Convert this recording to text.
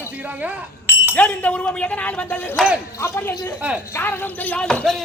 வச்சுக்கிறாங்க. ஏன் இந்த உருவம் எதனால் வந்தது? ஏன்? அப்படி என்று காரணம் தெரியாது. சரி.